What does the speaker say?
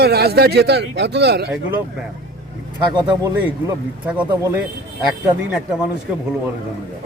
রাজদা জেতার এগুলো মিথ্যা কথা বলে, এগুলো মিথ্যা কথা বলে একটা দিন একটা মানুষকে ভুল বলে জানা যায়।